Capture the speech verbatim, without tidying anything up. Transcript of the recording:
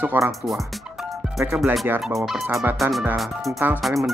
Orang tua. Mereka belajar bahwa persahabatan adalah tentang saling.